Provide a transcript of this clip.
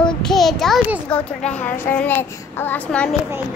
Kids, I'll just go to the house and then I'll ask Mommy if I